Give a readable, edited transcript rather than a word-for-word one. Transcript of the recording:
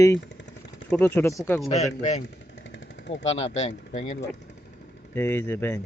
এই ছোট ছোট পোকাগুলো দেখো। ব্যাং, পোকা না, ব্যাং, ব্যাঙের। এই যে ব্যাং।